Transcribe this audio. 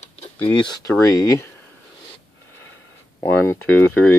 These three, 1, 2, 3.